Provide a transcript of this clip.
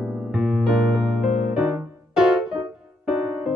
(no speech)